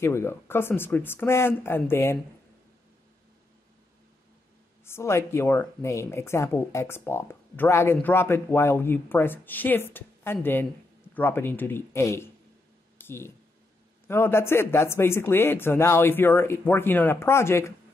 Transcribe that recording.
Here we go, custom scripts command, and then select your name, example XPOP. Drag and drop it while you press shift and then drop it into the A key. So that's it, that's basically it. So now if you're working on a project,